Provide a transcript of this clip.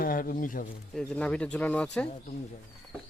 হ্যাঁ, একটু মিশাবে। এই যে নাভিটা ঝুলানো আছে। একটু মিশাবে।